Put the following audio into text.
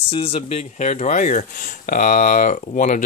This is a big hair dryer. One of